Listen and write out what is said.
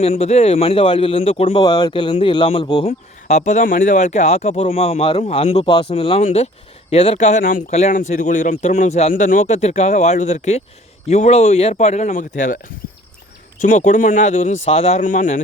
என்பது மனித வாழ்விலிருந்து, குடும்ப வாழ்க்கையிலிருந்து இல்லாமல் போகும். அப்போ தான் மனித வாழ்க்கை ஆக்கப்பூர்வமாக மாறும். அன்பு பாசம் எல்லாம் வந்து எதற்காக நாம் கல்யாணம் செய்து கொள்கிறோம், திருமணம் செய்து, அந்த நோக்கத்திற்காக வாழ்வதற்கு இவ்வளவு ஏற்பாடுகள் நமக்கு தேவை. சும்மா குடும்பம்னா அது வந்து சாதாரணமாக.